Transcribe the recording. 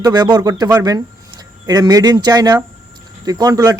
ব্যবহার করতে পারবেন। এটা মেড ইন চায়না। তো এই কন্ট্রোলারটা।